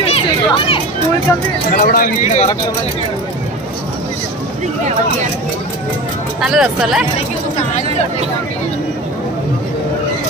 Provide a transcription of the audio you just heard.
നല്ല രസമല്ലേ?